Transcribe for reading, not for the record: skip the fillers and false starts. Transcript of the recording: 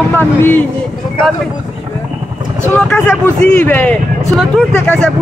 Bambini. Sono case abusive. Sono case abusive, sono tutte case abusive.